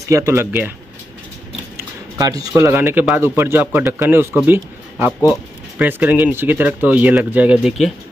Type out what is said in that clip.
किया तो लग गया। कार्ट्रिज को लगाने के बाद ऊपर जो आपका ढक्कन है उसको भी आपको प्रेस करेंगे नीचे की तरफ तो ये लग जाएगा। देखिए।